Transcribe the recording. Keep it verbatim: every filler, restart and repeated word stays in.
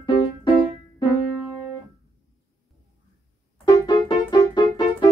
(no speech)